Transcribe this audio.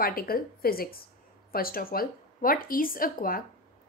Particle physics. First of all, what is a quark?